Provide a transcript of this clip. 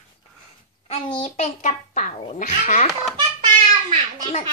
อันนี้เป็นกระเป๋านะคะ ตุ๊กตาใหม่นะคะ